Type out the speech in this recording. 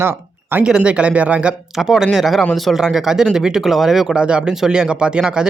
அங்கிருந்து கிளம்பிடுறாங்க. அப்போ உடனே ரகுராம் வந்து சொல்கிறாங்க, கதிர் இந்த வீட்டுக்குள்ளே வரவே கூடாது அப்படின்னு சொல்லி அங்கே பார்த்தீங்கன்னா கதிர்.